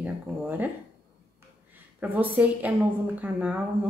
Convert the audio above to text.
Agora. Pra você é novo no canal, não